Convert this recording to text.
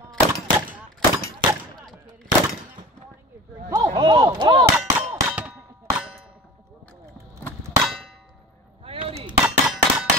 Hold, hold, hold! Coyote.